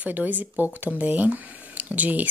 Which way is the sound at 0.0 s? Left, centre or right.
Right.